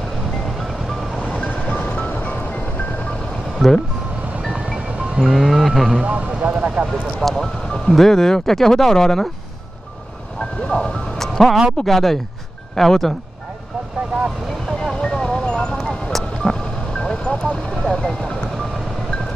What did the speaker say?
Deu? Uhum. Dá uma bugada na cabeça, não dá não? Deu, deu. Que aqui é a Rua da Aurora, né? Aqui não. Ó, a bugada aí. É a outra. A gente pode pegar aqui e pegar a Rua da Aurora lá mais na frente. Ou então pode ir direto aí também.